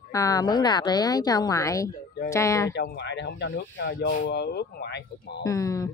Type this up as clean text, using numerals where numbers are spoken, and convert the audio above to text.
À, mướn đạp để cho ông ngoại che cho ông ngoại để không cho nước vô ướt ông ngoại. Ừ.